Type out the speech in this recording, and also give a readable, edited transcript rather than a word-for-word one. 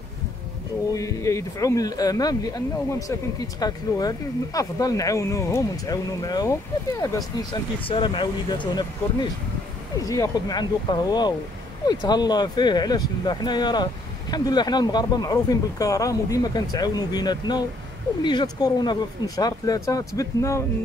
ويدفعوا من الامام، لأنهم مساكن كيتقاتلوا. هذه من الأفضل نعاونوهم ونتعاونوا معاهم. ما فيها باس الإنسان كيتسارى مع وليداته هنا في الكورنيش، يجي ياخذ من عنده قهوة ويتهلا فيه، علاش لا؟ حنايا راه الحمد لله حنا المغاربة معروفين بالكرم وديما كنتعاونوا بيناتنا. وملي جات كورونا في شهر 3 تبتنا.